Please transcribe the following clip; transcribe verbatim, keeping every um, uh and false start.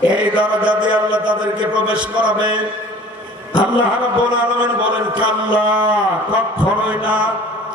এই দরজা দিয়ে আল্লাহ তাদেরকে প্রবেশ করাবে। আল্লাহ রাব্বুল আলামিন বলেন, কাল্লা, কখনোই না।